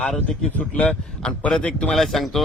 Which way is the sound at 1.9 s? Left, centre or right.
Centre.